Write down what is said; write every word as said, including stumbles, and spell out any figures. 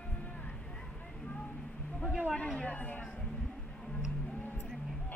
Put your water in your hand.